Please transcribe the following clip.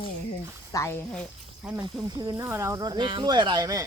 ใส่ให้มันชุ่มชื้นเนาะเรารดน้ำ อันนี้กล้วยอะไรแม่